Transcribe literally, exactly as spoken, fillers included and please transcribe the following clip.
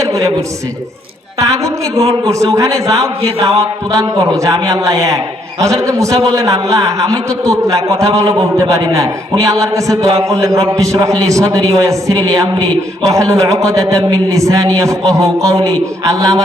করে বসছে, তাগুতকে গ্রহণ করছে। ওখানে যাও, গিয়ে দাওয়াত প্রদান করো যে আমি আল্লাহ এক। হযরত মুসা বললেন, আল্লাহ আমি তো তোতলা, কথা বলো বলতে পারি না। উনি আল্লাহর কাছে দোয়া করলেন, রব্বি শরহ লি সাদরি ওয়া ইয়াসসির লি আমরি ওয়াহলুল উকদাতাম মিন লিসানি ইয়াফকাহু কওলি। আল্লাহ আমার।